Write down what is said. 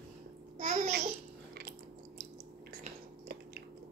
Mommy.